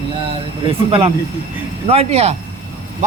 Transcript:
শুনলাম 9 টিয়া।